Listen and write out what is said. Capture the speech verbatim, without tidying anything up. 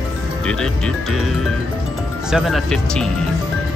Do do do do. seven of fifteen.